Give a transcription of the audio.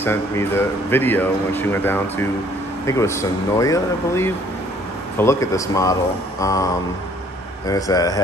Sent me the video when she went down to, I think it was Sonoya, I believe, to look at this model. And it's a